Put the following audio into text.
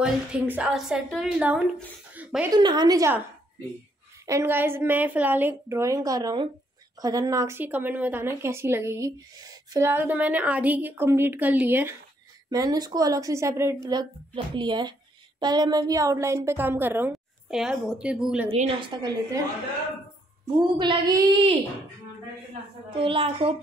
All things are settled down. भैया तू नहाने जा। एंड गाइस मैं फ़िलहाल एक ड्राइंग कर रहा हूँ खतरनाक सी, कमेंट में बताना कैसी लगेगी। फ़िलहाल तो मैंने आधी कंप्लीट कर ली है, मैंने उसको अलग से सेपरेट रख लिया है। पहले मैं भी आउटलाइन पे काम कर रहा हूँ। यार बहुत ही भूख लग रही है, नाश्ता कर लेते हैं। भूख लगी तो लाखों।